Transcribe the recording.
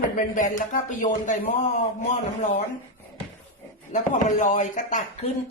เป็นแบนๆแล้วก็ไปโยนใส่หม้อน้ำร้อน แล้วพอมันลอยก็ตักขึ้น